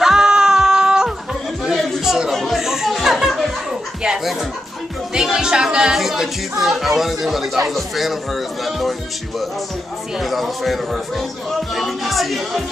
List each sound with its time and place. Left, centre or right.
0.0 s music: centre
2.0 s chatter: centre
2.3 s a sound: centre
2.6 s music: centre
5.2 s speech: centre
5.9 s speech: centre
10.2 s speech: centre
11.7 s music: centre